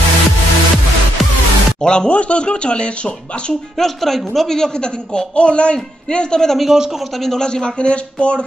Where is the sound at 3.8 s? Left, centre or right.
Centre.